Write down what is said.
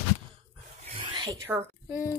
I hate her.